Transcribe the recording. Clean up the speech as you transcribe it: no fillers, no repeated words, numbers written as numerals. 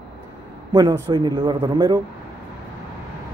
Bueno, soy Nilo Eduardo Romero.